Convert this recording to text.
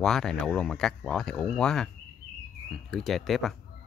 Quá trời nụ luôn mà cắt bỏ thì uổng quá ha. Cứ chơi tiếp ha.